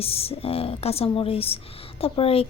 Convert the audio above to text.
কাঁচামরিচ, তারপরে।